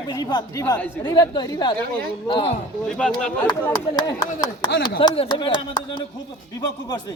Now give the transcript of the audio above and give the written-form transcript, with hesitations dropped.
রিফাত, রিফাত। রিফাত কই? রিফাত। ছবি কর, ছবি কর। আমাদের জন্য খুব বিপক্ষ করছে।